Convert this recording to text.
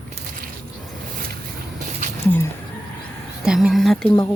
Yan. Dami na natin makukuha.